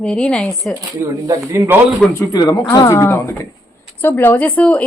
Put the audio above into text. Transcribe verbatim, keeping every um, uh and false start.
Very nice. ఇదిగోండి, ఇందాక దీని బ్లౌజ్ కొంచెం చూపించలేదమ్మా, ఒకసారి చూపిద్దాం అందుకే. So blouses.